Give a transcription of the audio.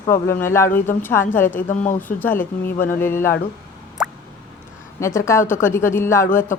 Problem नाही. लाडू एकदम छान झालेत, एकदम मऊसूद झालेत मी बनवलेले लाडू. नाहीतर काय होतं, कधी कधी लाडू आहेत ना.